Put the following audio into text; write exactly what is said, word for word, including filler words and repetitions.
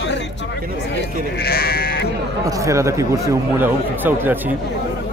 هاد الخير هذا كيقول فيهم مولاهم خمسة وثلاثين.